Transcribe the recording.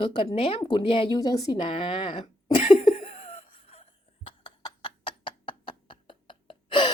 ก็แนมกูแหน่อยู่จั่งซี้นะ